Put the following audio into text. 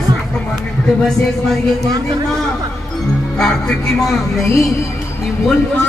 तो माने। तो बस एक बार ये कह दे माँ। कार्तिक की माँ? नहीं, ये बोल माँ।